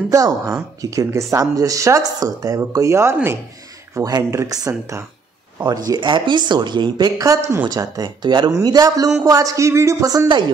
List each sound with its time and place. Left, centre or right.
0.1 s a woman's voice: right
4.5 s a woman's voice: right
6.0 s speech: right
7.6 s speech: right
8.6 s a woman's voice: right